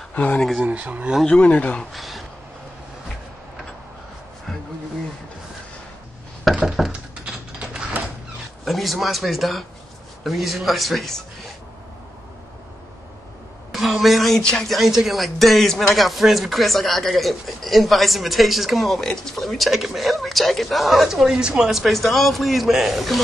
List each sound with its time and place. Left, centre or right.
0.1 s speech: left
0.6 s speech: right
1.2 s speech: centre
1.9 s speech: centre
6.4 s speech: centre
6.9 s a sound: centre
8.6 s speech: centre
13.7 s a woman's voice: centre